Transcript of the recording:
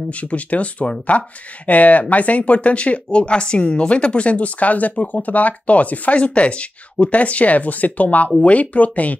Um tipo de transtorno, tá? Mas é importante, assim, 90% dos casos é por conta da lactose. Faz o teste. O teste é você tomar o whey protein.